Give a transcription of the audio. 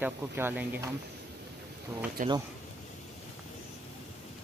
आपको क्या लेंगे हम, तो चलो।